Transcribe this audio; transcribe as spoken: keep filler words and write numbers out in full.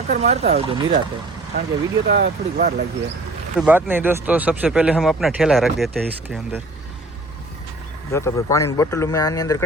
ચક્કર મારતા આવજો નિરાતે, કારણ કે વીડિયો તો થોડીક વાર લાગી है. कोई बात नहीं दोस्तों, सबसे पहले हम अपना ठेला रख देते हैं इसके अंदर. જો તો ભાઈ, પાણીની બોટલ મેં આની અંદર.